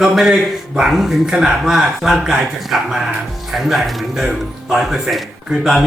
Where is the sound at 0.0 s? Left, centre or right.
Centre.